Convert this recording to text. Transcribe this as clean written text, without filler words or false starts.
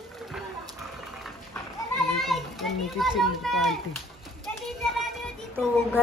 गन्नू की चिल्लर पार्टी। तो।